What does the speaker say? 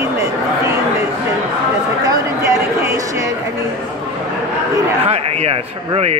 The pagoda dedication, I mean, you know. Yeah, it's really.